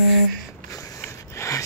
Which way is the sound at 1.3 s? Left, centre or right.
Left.